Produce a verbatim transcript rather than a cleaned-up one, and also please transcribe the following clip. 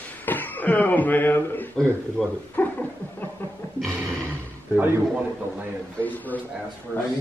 Oh man. Okay, let's watch it. How do you want it to land? Face first, ass first?